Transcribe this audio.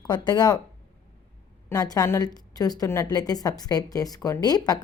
కొత్తగా నా ఛానల్ చూస్తున్నట్లయితే సబ్స్క్రైబ్ చేసుకోండి. పక్క.